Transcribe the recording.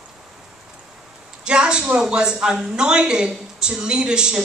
Joshua was anointed to leadership.